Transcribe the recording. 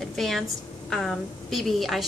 Advanced BB.